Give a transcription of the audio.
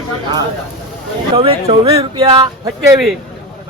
26, 26 રૂપિયા, 27.